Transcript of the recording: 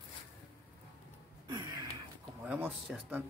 Como vemos, ya están.